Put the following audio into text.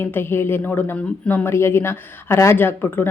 ಅಂತ ಹೇಳಿ ನೋಡು, ನಮ್ಮ ನಮ್ಮ ಮರ್ಯಾದಿನ ಹರಾಜು ಹಾಕ್ಬಿಟ್ಲು.